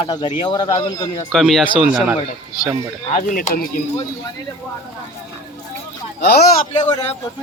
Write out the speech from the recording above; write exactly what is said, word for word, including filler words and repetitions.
आठ हजार यावरात अजून कमी जास्त. कमी जास्त होऊन जाणार. शंभर टक्के. शंभर टक्के. अजून एक कमी किमती.